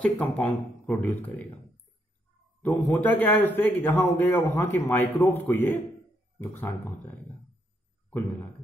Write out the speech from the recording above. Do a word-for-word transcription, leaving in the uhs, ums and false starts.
Compound produce करेगा। तो होता क्या है उससे कि जहां उगेगा वहां के माइक्रोब्स को ये नुकसान पहुंचाएगा कुल मिलाकर।